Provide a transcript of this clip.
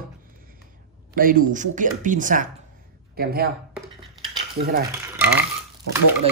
Đầy đủ phụ kiện pin sạc kèm theo như thế này. Đó, một bộ đầy.